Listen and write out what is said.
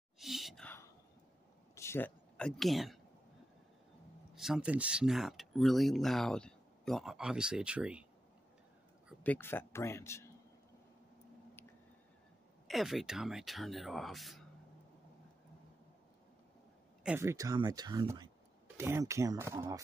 Shit. Again. Something snapped really loud. Well, obviously a tree. Or a big fat branch. Every time I turn it off. Every time I turn my damn camera off.